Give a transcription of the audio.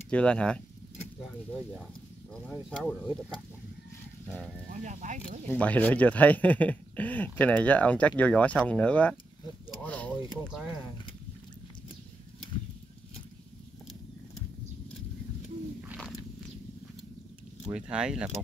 Chưa lên hả? Lên tới giờ, tôi nói 6:30 tao cắt. À. 7:30 chưa thấy. Cái này chắc ông chắc vô vỏ xong nữa quá. Hết vỏ rồi, con cái à. Quế Thái là bông.